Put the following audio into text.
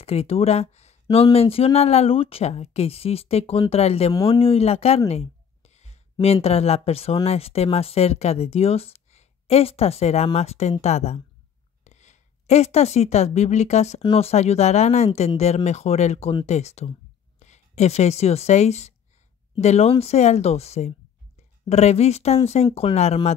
Escritura nos menciona la lucha que existe contra el demonio y la carne. Mientras la persona esté más cerca de Dios, ésta será más tentada. Estas citas bíblicas nos ayudarán a entender mejor el contexto. Efesios 6, del 11 al 12. Revístanse con la armadura.